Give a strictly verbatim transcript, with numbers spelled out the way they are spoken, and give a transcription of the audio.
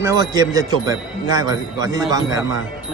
แม้ว่าเกมจะจบแบบง่ายกว่ากว่าที่วางแผนมา